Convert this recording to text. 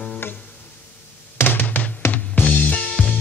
(no speech)